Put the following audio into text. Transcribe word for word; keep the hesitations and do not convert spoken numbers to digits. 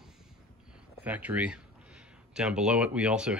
Factory. Down below it, we also